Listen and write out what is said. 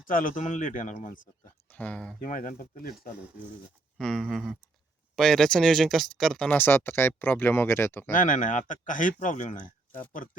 चालवतो म्हणून लेट येणार माणसं आता. हे मैदान फक्त लेट चालवतो एवढं. हम्म, हम्म, हम्म. पायऱ्याचं नियोजन करताना असं आता काय प्रॉब्लेम वगैरे येतो का? नाही नाही नाही, आता काही प्रॉब्लेम नाही. आता प्रत्येक.